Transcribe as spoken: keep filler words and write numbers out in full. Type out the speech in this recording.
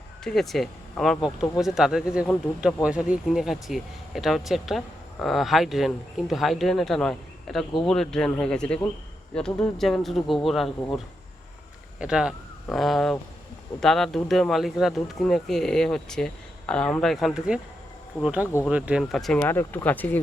ঠিক আছে, আমার বক্তব্য হচ্ছে তাদেরকে যখন দুধটা পয়সা দিয়ে কিনে খাচ্ছি, এটা হচ্ছে একটা হাই ড্রেন, কিন্তু হাই ড্রেন এটা নয়, এটা গোবরের ড্রেন হয়ে গেছে। দেখুন যত দূর যাবেন শুধু গোবর আর গোবর। এটা তারা দুধের মালিকরা দুধ কিনে খেয়ে এ হচ্ছে, আর আমরা এখান থেকে পুরোটা গোবরের ড্রেন পাচ্ছি। আমি আর একটু কাছে গিয়ে।